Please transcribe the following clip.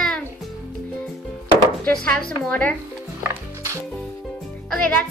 Just have some water. Okay, that's